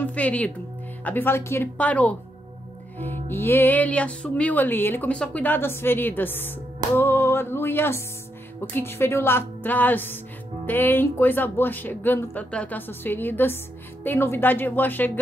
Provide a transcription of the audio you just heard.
Ferido. A Bíblia fala que ele parou. E ele assumiu ali, ele começou a cuidar das feridas. Oh, aleluias! O que te feriu lá atrás, tem coisa boa chegando para tratar essas feridas. Tem novidade boa chegando.